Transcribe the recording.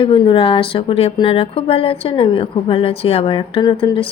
বন্ধুরা, আশা করি আপনারা খুব ভালো আছেন, আমিও খুব ভালো আছি। আবার একটা নতুন।